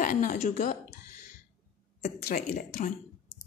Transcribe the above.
Tak nak juga attract elektron.